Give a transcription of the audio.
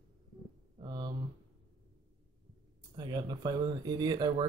I got in a fight with an idiot I work